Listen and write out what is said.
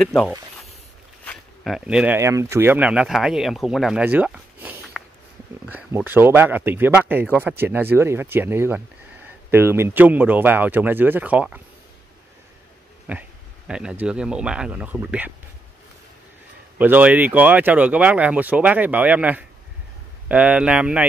Nứt nổ. Đấy, nên là em chủ yếu em làm na Thái chứ em không có làm na dứa. Một số bác ở tỉnh phía Bắc thì có phát triển na dứa thì phát triển đấy, chứ còn từ miền Trung mà đổ vào trồng na dứa rất khó. Này, đấy, là dứa cái mẫu mã của nó không được đẹp. Vừa rồi thì có trao đổi các bác là một số bác ấy bảo em là làm này.